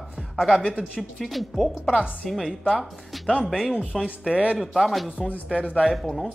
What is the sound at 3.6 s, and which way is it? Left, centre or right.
Speech, right.